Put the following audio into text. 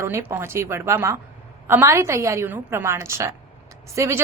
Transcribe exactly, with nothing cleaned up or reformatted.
પહોંચી વળવામાં અમારી તૈયારીઓનું પ્રમાણ છે. સી.